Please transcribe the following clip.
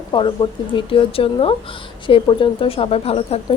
পরবর্তী ভিডিওর জন্য। সেই পর্যন্ত সবাই ভালো থাকবেন।